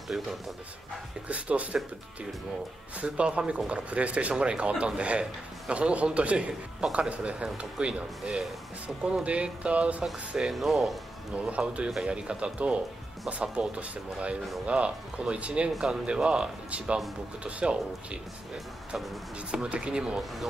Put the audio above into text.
と良くなったんですよ。 Next step っていうよりもスーパーファミコンからプレイステーションぐらいに変わったんで、本当に、彼それ辺得意なんで、そこのデータ作成のノウハウというかやり方と、サポートしてもらえるのがこの1年間では一番僕としては大きいですね。多分実務的にも。